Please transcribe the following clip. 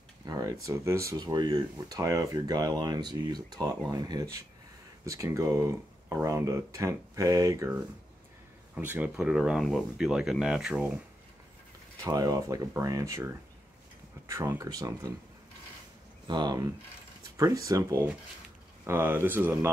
Alright, so this is where you tie off your guy lines. You use a Tautline hitch. This can go around a tent peg, or I'm just going to put it around what would be like a natural tie off, like a branch or a trunk or something. It's pretty simple. This is a